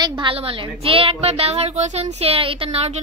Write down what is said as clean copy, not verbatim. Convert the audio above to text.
অনেক ভালো মানের, যে একবার ব্যবহার করেছেন সে এটা নেওয়ার জন্য।